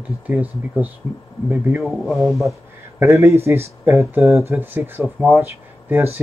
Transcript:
This DLC because maybe you, but release is at 26th of March. DLC.